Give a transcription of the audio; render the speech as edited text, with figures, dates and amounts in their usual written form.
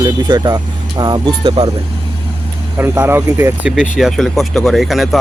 বিষয়টা বুঝতে পারবেন, কারণ তারাও কিন্তু এর চেয়ে বেশি আসলে কষ্ট করে। এখানে তো।